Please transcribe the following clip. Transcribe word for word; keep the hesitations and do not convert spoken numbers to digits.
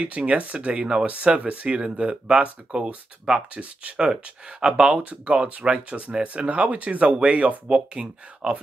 Teaching yesterday in our service here in the Basque Coast Baptist Church about God's righteousness and how it is a way of walking, of